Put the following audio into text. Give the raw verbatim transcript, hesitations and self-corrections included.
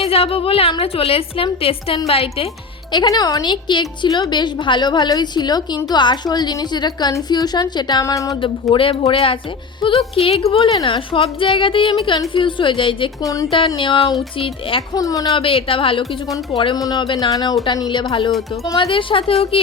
যাব বলে আমরা চলে এসেছিলাম টেস্ট অ্যান্ড বাইটে। এখানে অনেক কেক ছিল, বেশ ভালো ভালোই ছিল, কিন্তু আসল জিনিস যেটা কনফিউশন সেটা আমার মধ্যে ভরে ভরে আছে। শুধু কেক বলে না, সব জায়গাতেই আমি কনফিউজড হয়ে যাই যে কোনটা নেওয়া উচিত। এখন মনে হবে এটা ভালো, কিছুক্ষণ পরে মনে হবে না না ওটা নিলে ভালো হতো। তোমাদের সাথেও কি?